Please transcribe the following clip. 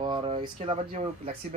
और इसके अलावा जो फ्लेक्सी।